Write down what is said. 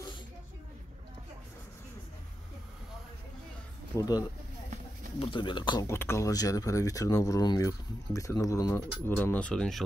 Burada belə kalqotkalar gəlib, hələ vitrinə vurulmayıb. Vitrinə vurandan sonra inşallah.